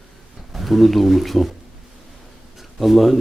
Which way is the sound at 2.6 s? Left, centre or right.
Centre.